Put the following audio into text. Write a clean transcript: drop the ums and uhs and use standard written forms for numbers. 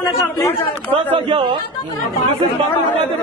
Please. Sir, sir, here. This is Baba.